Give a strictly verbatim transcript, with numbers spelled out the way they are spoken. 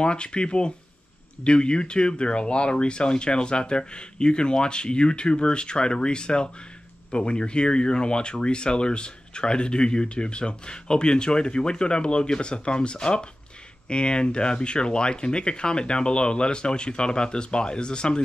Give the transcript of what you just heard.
Watch people do YouTube. There are a lot of reselling channels out there. You can watch YouTubers try to resell, but when you're here, you're gonna watch resellers try to do YouTube. So hope you enjoyed. If you would go down below, give us a thumbs up, and uh, be sure to like and make a comment down below. Let us know what you thought about this buy. Is this something